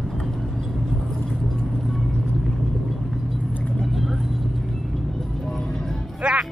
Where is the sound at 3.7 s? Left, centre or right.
Centre.